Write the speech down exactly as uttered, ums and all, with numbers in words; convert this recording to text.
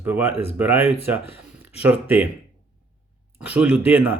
Збираються шорти. Якщо людина